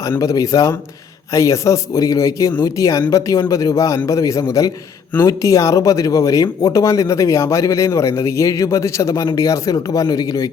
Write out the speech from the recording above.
50 പൈസ. ISS ഒരു കിലോയ്ക്ക് 159 രൂപ 50 പൈസ മുതൽ 160 രൂപ വരെയും. ഒട്ടുപാലിന്റെ ഇന്നത്തെ വ്യാപാരി വില എന്ന് പറയുന്നത് 70% DRC ഒട്ടുപാലിന് ഒരു കിലോയ്ക്ക്.